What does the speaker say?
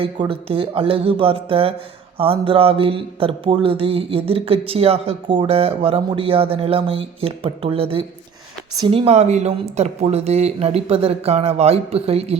கொடுத்து அழகு பார்த்த ஆந்திராவில் தற்பொழுது எதிர்க்கட்சியாக கூட வர முடியாத நிலைமை ஏற்பட்டுள்ளது. சினிமாவிலும் தற்பொழுது நடிப்பதற்கான வாய்ப்புகள்.